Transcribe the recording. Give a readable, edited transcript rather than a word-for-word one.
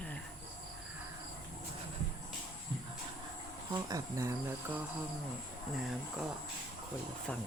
ห้องอาบน้ำแล้วก็ห้องน้ำก็คนละฝั่ง